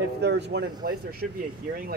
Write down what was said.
If there's one in place, there should be a hearing.